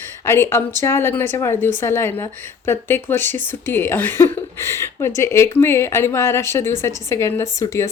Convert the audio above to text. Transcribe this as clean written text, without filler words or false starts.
आणि आमच्या लग्नाच्या वाढदिवसाला आहे ना प्रत्येक वर्षी सुट्टी आहे, म्हणजे 1 मे आणि महाराष्ट्र दिवसाची सगळ्यांना सुट्टी असते.